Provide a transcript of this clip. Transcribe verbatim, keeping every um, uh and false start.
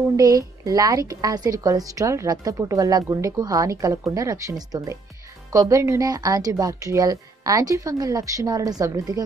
ఉండే lauric acid cholesterol, రక్తపోటు వల్ల గుండెకు హాని కలగకుండా రక్షణిస్తుంది. కొబ్బరి నూనె antibacterial, antifungal లక్షణాలను సమృద్ధిగా.